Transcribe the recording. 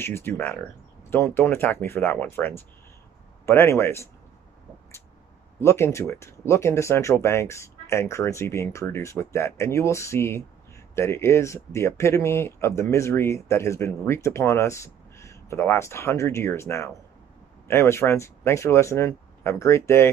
Issues do matter. Don't attack me for that one, friends. But anyways, look into it. Look into central banks and currency being produced with debt, and you will see that it is the epitome of the misery that has been wreaked upon us for the last 100 years now. Anyways, friends, thanks for listening. Have a great day.